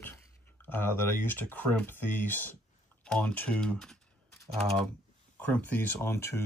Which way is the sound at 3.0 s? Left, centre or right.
Centre.